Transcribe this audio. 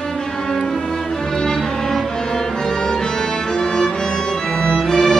(no speech)